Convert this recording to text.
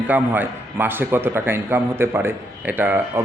Income হয়, মাসে কত টাকা ইনকাম হতে পারে এটা।